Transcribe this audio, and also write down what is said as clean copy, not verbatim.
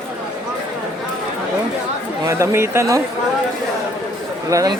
Oh, mga damitan, oh. Wala nang.